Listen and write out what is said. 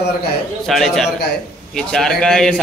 का है। 4.5 का है। ये 4 का है, ये।